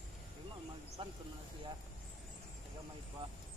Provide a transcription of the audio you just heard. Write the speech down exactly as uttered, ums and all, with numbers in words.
Di mo magpanton na siya. Gamay pa.